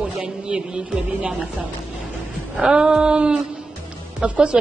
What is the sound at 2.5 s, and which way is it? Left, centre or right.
A woman's voice, right.